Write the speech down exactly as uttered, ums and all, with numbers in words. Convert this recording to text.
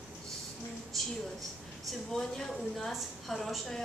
Случилось. Сегодня у нас хорошая.